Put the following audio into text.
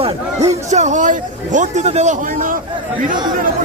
হিংসা হয়, ভোট দিতে দেওয়া হয় না, বিরোধীদের।